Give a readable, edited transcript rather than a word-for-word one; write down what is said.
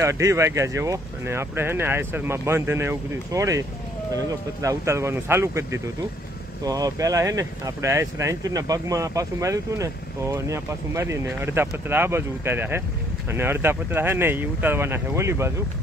2:30 વાગ્યા જેવો અને આપણે છે ને આઈસરમાં બંધ ને એવું બધું છોડી અને જો પતરા ઉતારવાનું ચાલુ કરી દીધું હતું. તો પહેલાં છે ને આપણે આઈસર આંચુરના ભાગમાં પાછું માર્યું હતું ને, તો ત્યાં પાછું મારીને અડધા પતરા આ બાજુ ઉતાર્યા છે અને અડધા પતરા છે ને એ ઉતારવાના છે ઓલી બાજુ.